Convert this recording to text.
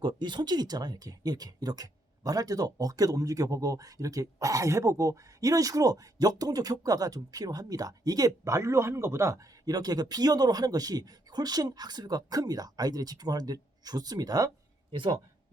이 손짓 있잖아요. 이렇게 이렇게 이렇게 말할 때도 어깨도 움직여보고 이렇게 해보고 이런 식으로 역동적 효과가 좀 필요합니다. 이게 말로 하는 것보다 이렇게 그 비언어로 하는 것이 훨씬 학습 효과가 큽니다. 아이들이 집중하는 데 좋습니다. 그래서.